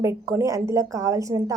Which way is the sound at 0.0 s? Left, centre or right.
Centre.